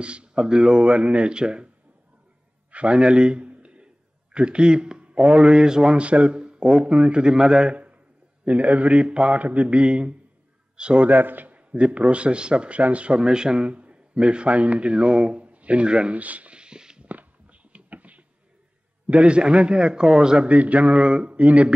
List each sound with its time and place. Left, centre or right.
0.0 s a man's voice: right
2.7 s a man's voice: right
11.1 s a man's voice: right
16.2 s a sound: right
17.1 s a sound: right
19.0 s a man's voice: right
20.4 s a man's voice: right